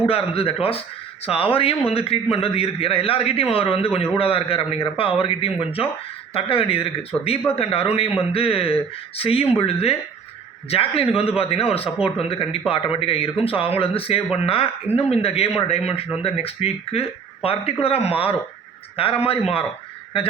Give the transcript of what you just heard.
ரூடாக இருந்தது that was. So அவரையும் வந்து ட்ரீட்மெண்ட் வந்து இருக்குது. ஏன்னா எல்லாருக்கிட்டையும் அவர் வந்து கொஞ்சம் ரூடாக தான் இருக்கார் அப்படிங்கிறப்ப அவர்கிட்டையும் கொஞ்சம் தட்ட வேண்டியது இருக்குது. ஸோ தீபக் அண்ட் அருணையும் வந்து செய்யும் பொழுது ஜாக்லினுக்கு வந்து பார்த்தீங்கன்னா ஒரு சப்போர்ட் வந்து கண்டிப்பாக ஆட்டோமேட்டிக்காக இருக்கும். ஸோ அவங்கள வந்து சேவ் பண்ணால் இன்னும் இந்த கேமோட டைமென்ஷன் வந்து நெக்ஸ்ட் வீக்கு பர்டிகுலராக மாறும், வேறு மாதிரி மாறும். ஏன்னா